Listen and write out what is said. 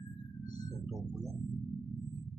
Tutubo yan.